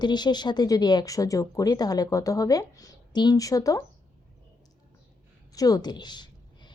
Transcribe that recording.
30-এর সাথে যদি 100 যোগ করি তাহলে কত হবে? 334।